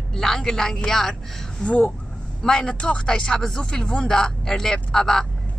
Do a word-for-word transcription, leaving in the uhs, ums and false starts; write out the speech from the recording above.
Lange, lange Jahre, wo meine Tochter, ich habe so viel Wunder erlebt, aber